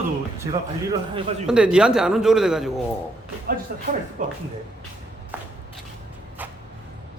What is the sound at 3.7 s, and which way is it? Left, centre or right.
Speech, right.